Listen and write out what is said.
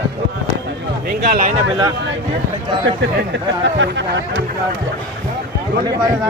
રીંગા લાઈને પેલા.